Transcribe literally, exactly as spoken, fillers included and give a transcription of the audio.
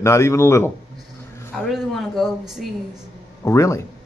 Not even a little. I really want to go overseas. Oh, really?